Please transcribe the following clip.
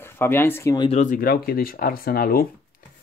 Fabiański, moi drodzy, grał kiedyś w Arsenalu.